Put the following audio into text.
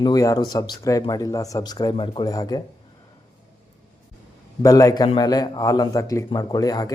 ಇನ್ನೂ ಯಾರು ಸಬ್ಸ್ಕ್ರೈಬ್ ಮಾಡಿಲ್ಲ, ಸಬ್ಸ್ಕ್ರೈಬ್ ಮಾಡ್ಕೊಳ್ಳಿ. ಹಾಗೆ ಬೆಲ್ ಐಕನ್ ಮೇಲೆ ಆಲ್ ಅಂತ ಕ್ಲಿಕ್ ಮಾಡ್ಕೊಳ್ಳಿ. ಹಾಗೆ.